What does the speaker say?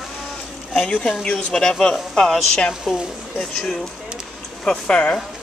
And you can use whatever shampoo that you prefer.